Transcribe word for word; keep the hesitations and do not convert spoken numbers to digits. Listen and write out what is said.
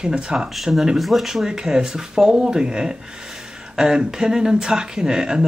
Attached, and then it was literally a case of folding it, um, pinning and tacking it, and